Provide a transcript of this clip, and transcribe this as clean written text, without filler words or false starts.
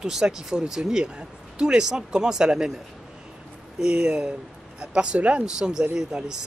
Tout ça qu'il faut retenir, hein. Tous les centres commencent à la même heure. Et à part cela, nous sommes allés dans les